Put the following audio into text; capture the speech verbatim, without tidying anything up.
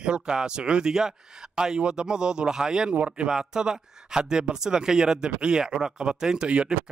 Xulka Sacuudiga ay wadamadoodu lahaayeen war dhibaatada haddee bal sidan ka yara dabciye cunaqabataynta iyo dhibka.